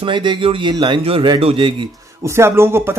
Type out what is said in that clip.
सुनाई देगी और ये लाइन जो है रेड हो जाएगी। उससे आप लोगों को पता